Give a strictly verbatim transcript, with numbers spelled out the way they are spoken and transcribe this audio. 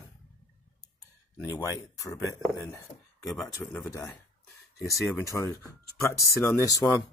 And then you wait for a bit and then go back to it another day. You can see I've been trying to practicing on this one.